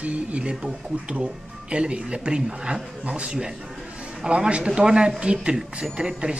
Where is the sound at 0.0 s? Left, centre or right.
Right.